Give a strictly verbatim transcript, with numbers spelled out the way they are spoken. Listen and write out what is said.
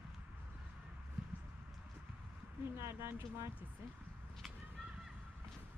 Günlerden cumartesi.